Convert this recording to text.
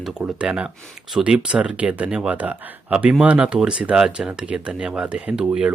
ಎಂದುಕೊಳ್ಳುತ್ತೇನೆ. ಸುದೀಪ್ ಸರ್ಗೆ ಧನ್ಯವಾದ, ಅಭಿಮಾನ ತೋರಿಸಿದ ಜನತೆಗೆ ಧನ್ಯವಾದ ಎಂದು.